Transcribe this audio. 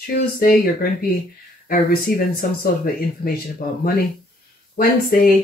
Tuesday, you're going to be receiving some sort of information about money. Wednesday,